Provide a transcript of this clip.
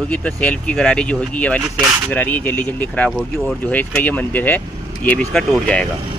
होगी तो सेल्फ की गरारी जो होगी, ये वाली सेल्फ की गरारी ये जल्दी जल्दी ख़राब होगी और जो है इसका ये मंदिर है ये भी इसका टूट जाएगा।